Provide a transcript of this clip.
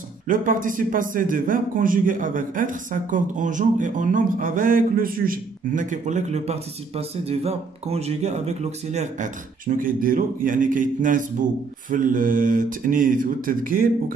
Le participe passé des verbes conjugués avec être s'accorde en genre et en nombre avec le sujet. هنا كيقول لك le participe passé des verbes conjugués avec l'auxiliaire être شنو كيديروا؟ يعني كيتناسبوا في التأنيث والتذكير.